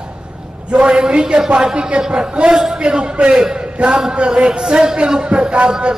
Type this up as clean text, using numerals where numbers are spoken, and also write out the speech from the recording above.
जो इन्हीं के पार्टी के प्रकोष्ठ के रूप में काम कर रहे, एक सेल के रूप में काम कर।